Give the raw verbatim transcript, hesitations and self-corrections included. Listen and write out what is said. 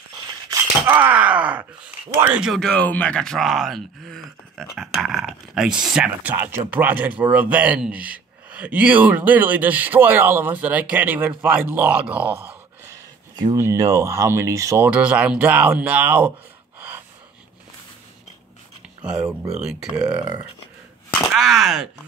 Ah! What did you do, Megatron? I sabotaged your project for revenge. You literally destroyed all of us and I can't even find Long Haul. You know how many soldiers I'm down now? I don't really care. Ah!